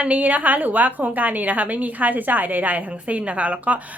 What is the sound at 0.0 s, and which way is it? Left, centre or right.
A woman's voice, right.